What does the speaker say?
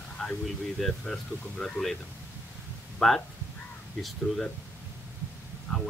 I will be the first to congratulate them. But it's true that our